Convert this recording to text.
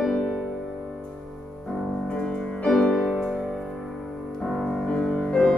(no speech)